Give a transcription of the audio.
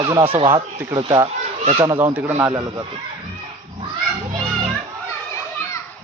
अजून असं वाहत तिकडं त्या याच्यानं जाऊन तिकडं नाल्याला जातो.